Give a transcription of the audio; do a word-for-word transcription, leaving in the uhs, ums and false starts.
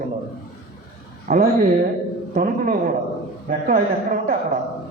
ఉన్నారు. అలాగే తణుకులో కూడా ఎక్కడ ఆయన ఎక్కడ ఉంటే అక్కడ.